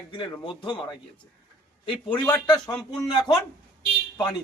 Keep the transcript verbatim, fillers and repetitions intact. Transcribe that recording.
একদিনের মধ্যে মারা গিয়েছে। এই পরিবারটা সম্পূর্ণ এখন পানি।